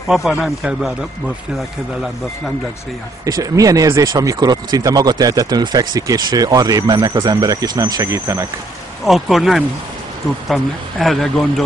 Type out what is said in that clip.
Papa, nem kell be most legközelebb, azt nem lesz ilyen. És milyen érzés, amikor ott szinte magatehetetlenül fekszik, és arrébb mennek az emberek, és nem segítenek? Akkor nem tudtam erre gondolni.